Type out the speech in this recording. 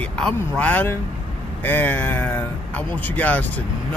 I'm riding, and I want you guys to know.